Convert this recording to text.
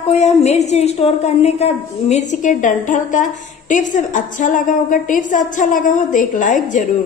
आपको यह मिर्च स्टोर करने का, मिर्च के डंठल का टिप्स अच्छा लगा होगा। टिप्स अच्छा लगा हो तो एक लाइक जरूर।